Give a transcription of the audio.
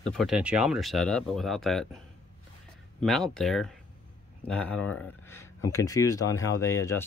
The potentiometer setup, but without that mount there, I'm confused on how they adjust.